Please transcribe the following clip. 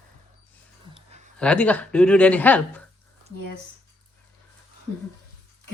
Radhika, do you need any help? Yes.